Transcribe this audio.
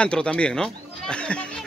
Cilantro también, ¿no?